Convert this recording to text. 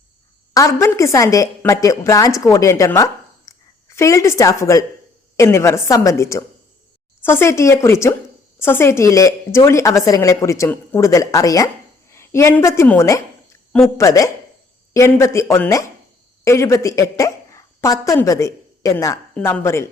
Urban കിസാന്റെ മറ്റ് branch കോർഡിനേറ്റർമാർ, field സ്റ്റാഫുകൾ എന്നിവർ സംബന്ധിച്ചു. സൊസൈറ്റിയെക്കുറിച്ചും സൊസൈറ്റിയിലെ ജോലി അവസരങ്ങളെക്കുറിച്ചും കൂടുതൽ അറിയാൻ 8330817819 എന്ന നമ്പറിൽ.